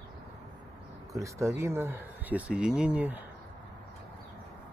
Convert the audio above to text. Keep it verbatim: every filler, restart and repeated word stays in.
Крестовина, все соединения.